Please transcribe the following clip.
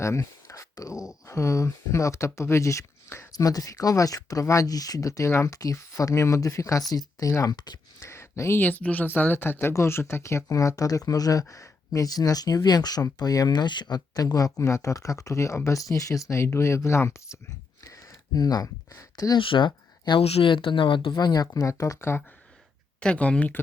jak to powiedzieć, zmodyfikować, wprowadzić do tej lampki w formie modyfikacji tej lampki. No i jest duża zaleta tego, że taki akumulatorek może mieć znacznie większą pojemność od tego akumulatorka, który obecnie się znajduje w lampce. No, tyle że ja użyję do naładowania akumulatorka tego.